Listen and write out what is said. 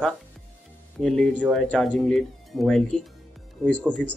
था, ये लीड जो है charging lead mobile की, तो इसको फिक्स।